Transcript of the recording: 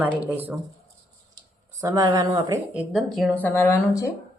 મારી લઈશું. સમારવાનું આપણે એકદમ ઝીણું સમારવાનું છે.